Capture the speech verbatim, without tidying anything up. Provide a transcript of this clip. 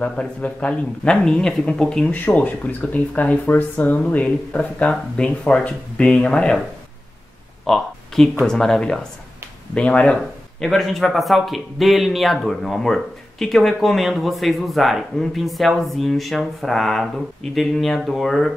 Vai aparecer, vai ficar lindo. Na minha fica um pouquinho xoxo, por isso que eu tenho que ficar reforçando ele pra ficar bem forte, bem amarelo. Ó, que coisa maravilhosa. Bem amarelão. E agora a gente vai passar o quê? Delineador, meu amor. O que que eu recomendo vocês usarem? Um pincelzinho chanfrado e delineador.